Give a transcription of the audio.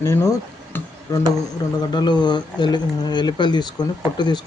నేను రెండు గడ్డలు ఎల్లిపాయలు తీసుకొని పొట్టు తీసుకొని.